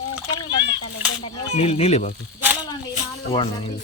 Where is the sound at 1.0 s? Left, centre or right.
Centre.